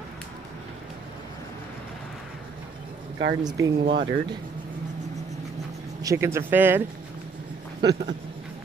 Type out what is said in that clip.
The garden's being watered. Chickens are fed.